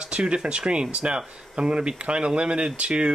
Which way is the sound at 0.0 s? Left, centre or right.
Right.